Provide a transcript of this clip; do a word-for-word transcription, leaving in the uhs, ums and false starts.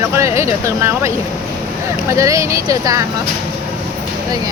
เราก็เลยเอ้ยเดี๋ยวเติมน้ำเข้าไปอีก มันจะได้นี่เจือจางเนาะ อะไรเงี้ย.